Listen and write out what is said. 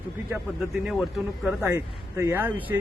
चुकीच्या पद्धतीने वर्तणूक करत आहे. तर याविषयी.